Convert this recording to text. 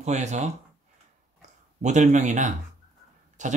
에서 모델명이나.